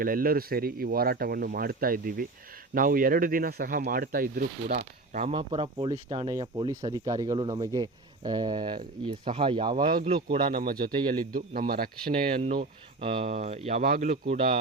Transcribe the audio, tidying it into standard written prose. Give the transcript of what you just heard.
ಎಲ್ಲರೂ ಸೇರಿ ಈ ಹೋರಾಟವನ್ನು ಮಾಡ್ತಾ ಇದ್ದೀವಿ. ನಾವು 2 ದಿನ ಸಹ ಮಾಡ್ತಾ ಇದ್ದರೂ ಕೂಡ ರಾಮಾಪುರ ಪೊಲೀಸ್ ಠಾಣೆಯ ಪೊಲೀಸ್ ಅಧಿಕಾರಿಗಳು ನಮಗೆ ಸಹ ಯಾವಾಗಲೂ ಕೂಡ ನಮ್ಮ ಜೊತೆಯಲ್ಲಿದ್ದು ನಮ್ಮ ರಕ್ಷಣೆಯನ್ನು ಯಾವಾಗಲೂ ಕೂಡ.